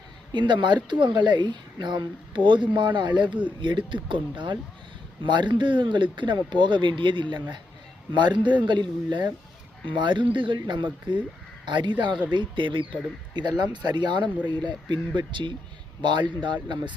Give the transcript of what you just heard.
இந்த மருத்துவங்களை நாம் போதுமான அளவு எடுத்துக்கொண்டால் மருந்தகங்களுக்கு நம்ம போக வேண்டியது இல்லைங்க. மருந்தகங்களில் உள்ள மருந்துகள் நமக்கு அரிதாகவே தேவைப்படும். இதெல்லாம் சரியான முறையில் பின்பற்றி வாழ்ந்தால் நம்ம.